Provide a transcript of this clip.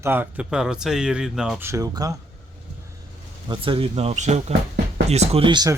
Так, тепер оце її рідна обшивка. Оце рідна обшивка. І скоріше.